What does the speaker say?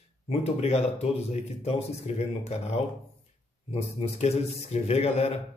Muito obrigado a todos aí que estão se inscrevendo no canal. Não esqueça de se inscrever, galera.